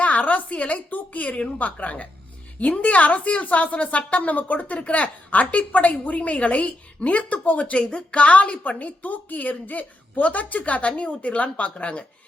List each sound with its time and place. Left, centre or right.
0.0 s a woman's voice: left